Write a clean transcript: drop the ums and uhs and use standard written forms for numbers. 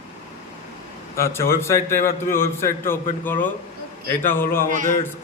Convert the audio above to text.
আচ্ছা, ওয়েবসাইটটা এবার তুমি ওয়েবসাইটটা ওপেন করো। এটা হলো আমাদের।